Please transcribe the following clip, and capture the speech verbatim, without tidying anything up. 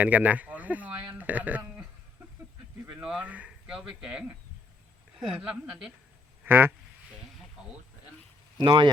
อนกันนะ พอลุงน้อยอันพันนั่งที่ไปนอนแก้วไปแกงอะมันล้ำนั่นเด้ ฮะ แกงให้เขาอัน นอ